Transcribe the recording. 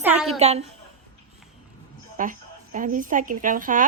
ซ่ากินกัน ไปทำพิซซ่ากินกันครับ